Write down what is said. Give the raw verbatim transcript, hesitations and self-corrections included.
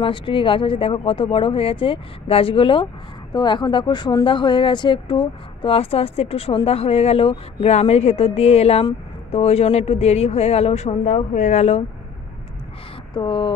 মাস্টারি গাছ আছে, দেখো কত বড় হয়ে গেছে গাছগুলো। তো এখন দেখো সন্ধ্যা হয়ে গেছে একটু, তো আস্তে আস্তে একটু সন্ধ্যা হয়ে গেল, গ্রামের ভেতর দিয়ে এলাম, তো ওই জন্য একটু দেরি হয়ে গেল, সন্ধ্যাও হয়ে গেল। তো।